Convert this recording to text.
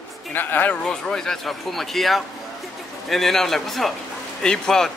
And I had a Rolls Royce, that's why I pulled my key out. And then I was like, what's up? And he pulled out.